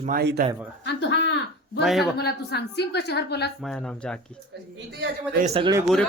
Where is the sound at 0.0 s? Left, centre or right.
Right.